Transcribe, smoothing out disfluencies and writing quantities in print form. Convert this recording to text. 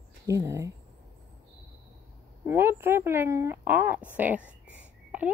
You know. We're dribbling artists. I